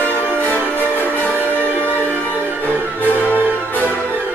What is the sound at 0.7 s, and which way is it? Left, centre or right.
Music, left.